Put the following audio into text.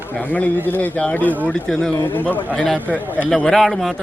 ഞങ്ങൾ ഇതിലെ ചാടി ഓടിച്ചെന്ന് നോക്കുമ്പോൾ അതിനകത്ത് എല്ലാം ഒരാൾ മാത്രം.